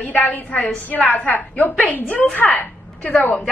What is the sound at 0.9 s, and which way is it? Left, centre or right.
A woman's voice, left.